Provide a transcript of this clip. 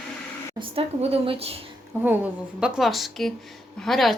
Ось так буду мити голову. Баклажки гарячі.